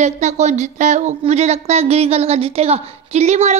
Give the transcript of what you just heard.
देखते हैं कौन जीतता है। वो मुझे लगता है ग्रीन कलर का जीतेगा। चिल्ली मारो।